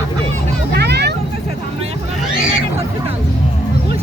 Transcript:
চলতেছে ধামরাই এখন।